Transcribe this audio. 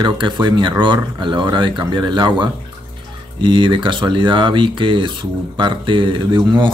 Creo que fue mi error a la hora de cambiar el agua. Y de casualidad vi que su parte de un ojo.